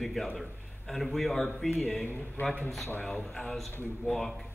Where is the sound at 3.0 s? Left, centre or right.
Centre.